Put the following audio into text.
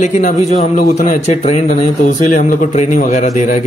लेकिन अभी जो हम लोग उतने अच्छे ट्रेंड नहीं, तो उसीलिए हम लोग को ट्रेनिंग वगैरह दे रहा है।